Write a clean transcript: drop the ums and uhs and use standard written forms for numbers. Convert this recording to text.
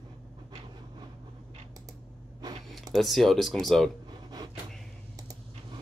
Let's see how this comes out.